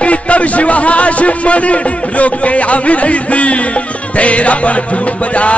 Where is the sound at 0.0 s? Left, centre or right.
Left.